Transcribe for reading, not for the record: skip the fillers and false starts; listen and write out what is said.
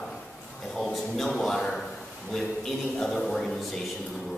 It holds no water with any other organization in the world.